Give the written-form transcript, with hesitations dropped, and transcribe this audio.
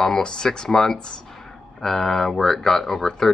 Almost 6 months where it got over 30.